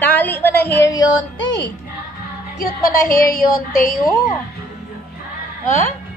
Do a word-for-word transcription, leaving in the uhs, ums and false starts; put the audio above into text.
Tali man ang hair yonte. Cute man ang hair yonte, oh. Ha?